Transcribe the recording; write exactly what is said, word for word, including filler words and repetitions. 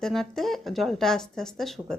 নাড়তে জলটা আস্তে আস্তে শুকাতে।